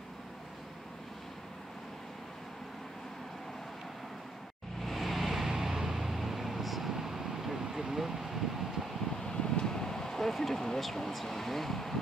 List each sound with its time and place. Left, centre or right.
4.8 s vehicle: centre
9.2 s a sound: centre
10.8 s speech: centre